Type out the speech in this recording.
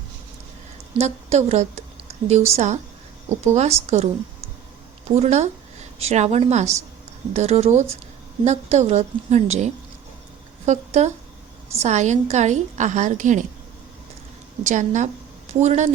नक्तव्रत दिवसा उपवास करून पूर्ण श्रावण मास दररोज नक्तव्रत म्हणजे फक्त सायंकाळी आहार घेणे. ज्यांना पूर्ण.